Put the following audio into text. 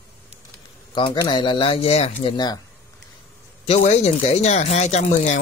Còn cái này là laser, nhìn nè. Chú ý nhìn kỹ nha, 210.000.